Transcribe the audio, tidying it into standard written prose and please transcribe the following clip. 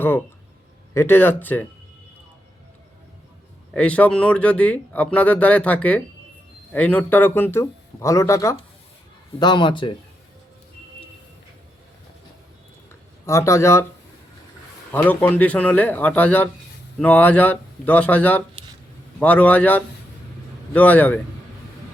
দেখো হেঁটে যাচ্ছে। এইসব নোট যদি আপনাদের দ্বারে থাকে, এই নোটটারও কিন্তু ভালো টাকা দাম আছে। 8,000, ভালো কন্ডিশন হলে 8,000, 9,000, 10,000, 12,000 দেওয়া যাবে।